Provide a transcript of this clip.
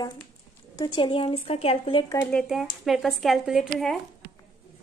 तो चलिए हम इसका कैलकुलेट कर लेते हैं। मेरे पास कैलकुलेटर है।